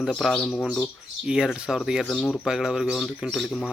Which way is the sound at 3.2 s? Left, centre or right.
Right.